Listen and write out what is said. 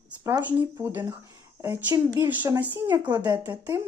Справжній пудинг. Чим більше насіння кладете, тим